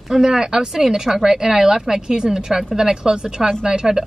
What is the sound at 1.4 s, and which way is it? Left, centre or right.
A woman's voice, centre.